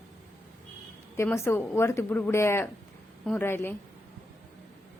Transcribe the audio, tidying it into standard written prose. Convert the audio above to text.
ते मस्त वरती बुडबुड्या होऊन राहिले.